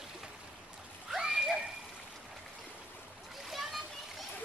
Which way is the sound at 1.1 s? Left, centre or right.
Centre.